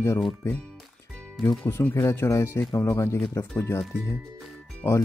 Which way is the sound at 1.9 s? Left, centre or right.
Left.